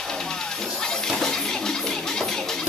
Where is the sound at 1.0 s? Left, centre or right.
Centre.